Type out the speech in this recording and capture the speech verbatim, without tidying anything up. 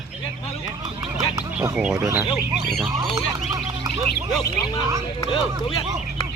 โอ้โห ดูนะ ดูนะ